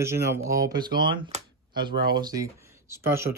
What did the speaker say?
Of all Pixelgon, as well as the special.